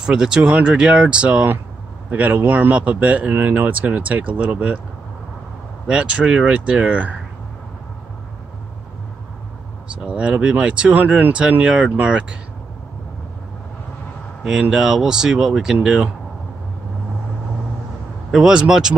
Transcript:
For the 200 yards, so I got to warm up a bit, and I know it's going to take a little bit. That tree right there. So that'll be my 210 yard mark. And we'll see what we can do. It was much more.